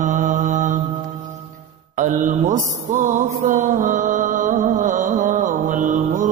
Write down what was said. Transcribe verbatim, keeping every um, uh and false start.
المصطفى.